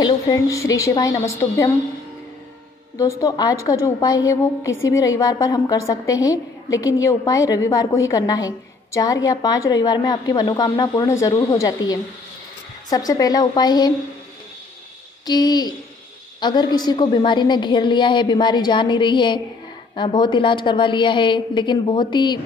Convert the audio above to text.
Hello friends, Shri शिवाय नमस्तुभ्यम। दोस्तों, आज का जो उपाय है वो किसी भी रविवार पर हम कर सकते हैं, लेकिन ये उपाय रविवार को ही करना है। 4 या 5 रविवार में आपकी मनोकामना पूर्ण ज़रूर हो जाती है। सबसे पहला उपाय है कि अगर किसी को बीमारी ने घेर लिया है, बीमारी जा नहीं रही है, बहुत इलाज करवा लिया है, लेकिन बहुत ही